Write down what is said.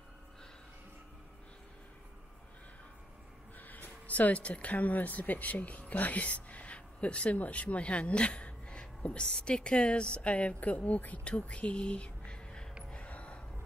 Sorry, the camera's a bit shaky, guys. I've got so much in my hand. I've got my stickers, I have got walkie-talkie.